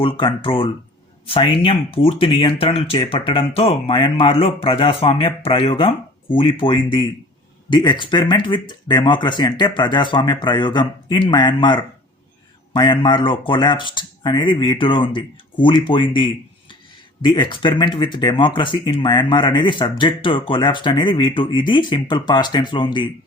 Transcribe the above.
Control. సైన్యం పూర్తి నియంత్రణను చేపట్టడంతో మయన్మార్లో ప్రజాస్వామ్య ప్రయోగం కూలిపోయింది. The experiment with democracy అంటే ప్రజాస్వామ్య ప్రయోగం, ఇన్ మయన్మార్, మయన్మార్లో, కొలాప్స్డ్ అనేది వీటులో ఉంది, కూలిపోయింది. The experiment with democracy in Myanmar అనేది సబ్జెక్ట్, కొలాప్స్డ్ అనేది V2. ఇది సింపుల్ పాస్ట్ టెన్స్లో ఉంది.